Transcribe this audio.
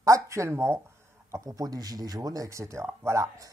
actuellement à propos des gilets jaunes, etc. Voilà.